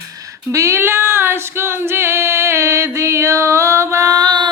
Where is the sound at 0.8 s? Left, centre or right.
Right.